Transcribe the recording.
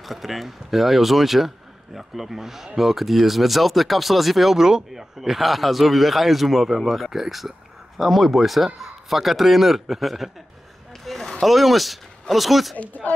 Getraind. Ja, jouw zoontje. Ja, klopt man. Welke die is met dezelfde kapsel als die van jou, bro? Ja, klopt. Ja, zo wij gaan inzoomen op hem. Wacht, kijk ze. Ah, mooi boys, hè? Fakka trainer. Hallo jongens, alles goed?